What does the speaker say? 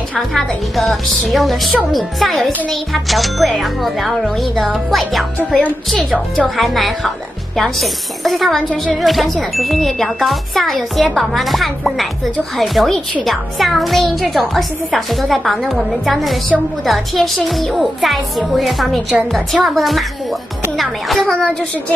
长它的一个使用的寿命。像有一些内衣它比较贵，然后比较容易的坏掉，就可以用这种，就还蛮好的，比较省钱，而且它完全是弱酸性的，除菌率也比较高。像有些宝妈的汗渍、奶渍就很容易去掉。像内衣这种24小时都在保嫩我们娇嫩的胸部的贴身衣物，在洗护这方面真的千万不能马虎，听到没有？最后呢，就是这。